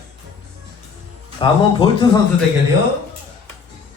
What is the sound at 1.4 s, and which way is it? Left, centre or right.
Speech, centre.